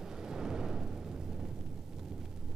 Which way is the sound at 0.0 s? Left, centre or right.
Centre.